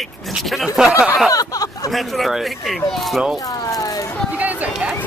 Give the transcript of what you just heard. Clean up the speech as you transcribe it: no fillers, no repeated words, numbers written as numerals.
That's gonna fall out. That's what I'm thinking. No. You guys are matching.